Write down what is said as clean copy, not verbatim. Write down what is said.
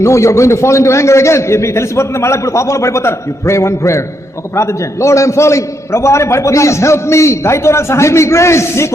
Know you're going to fall into anger again. ఇది మీకు తెలిసిపోతుంది, మళ్ళీ ఇప్పుడు కోపంలో పడిపోతారు. You pray one prayer. ఒక ప్రార్థన చేయండి. Lord, I'm falling. ప్రభు, నేను పడిపోతాను. Please help me. దయతో నాకు సహాయం. Give me grace. నీ.